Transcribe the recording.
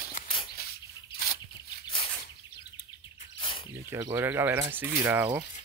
E aqui agora a galera vai se virar, ó.